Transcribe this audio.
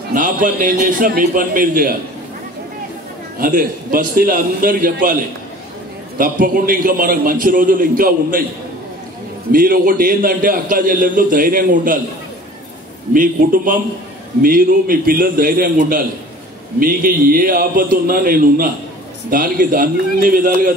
నా పని నేను చేసినా మీ పని మీరు చేయాలి. అదే బస్తీలో అందరికి చెప్పాలి తప్పకుండా. ఇంకా మనకు మంచి రోజులు ఇంకా ఉన్నాయి. మీరు ఒకటి ఏంటంటే అక్కా చెల్లెళ్ళు ధైర్యంగా ఉండాలి. మీ కుటుంబం, మీరు, మీ పిల్లలు ధైర్యంగా ఉండాలి. మీకు ఏ ఆపద ఉన్నా నేనున్నా, దానికి అన్ని విధాలుగా.